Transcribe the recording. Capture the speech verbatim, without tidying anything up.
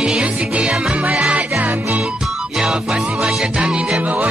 Sikia mambo ya ajabu ya wafuasi wa shetani, devil.